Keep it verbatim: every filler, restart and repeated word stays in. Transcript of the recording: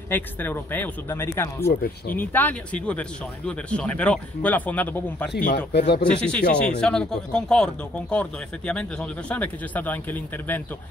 Extraeuropeo, sudamericano, non so. Due persone. In Italia, sì, due persone, due persone, però quello ha fondato proprio un partito. Sì, ma per la Sì, sì, sì, sì, sì, sono, dico. concordo, concordo, effettivamente sono due persone, perché c'è stato anche l'intervento.